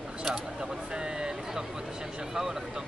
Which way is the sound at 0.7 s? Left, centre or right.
Centre.